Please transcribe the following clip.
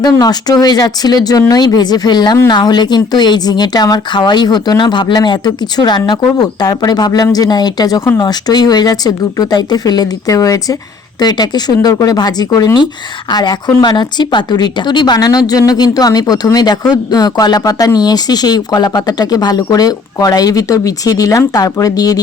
একদম নষ্ট হয়ে যাচ্ছিল জন্যই ভেজে ফেললাম, না হলে কিন্তু এই ঝিঙেটা আমার খাওয়াই হতো না। ভাবলাম এত কিছু রান্না করব, তারপরে ভাবলাম যে না, এটা যখন নষ্টই হয়ে যাচ্ছে দুটো তাইতে ফেলে দিতে হয়েছে। তো এটাকে সুন্দর করে ভাজি করে নিই। আর এখন বানাচ্ছি পাতুরিটা। পাতুরি বানানোর জন্য কিন্তু আমি প্রথমে দেখো কলা পাতা নিয়ে এসেছি, সেই কলা পাতাটাকে ভালো করে কড়াইয়ের ভিতর বিছিয়ে দিলাম। তারপরে দিয়ে